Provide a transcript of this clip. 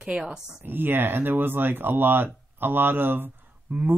Chaos. Yeah, and there was like a lot of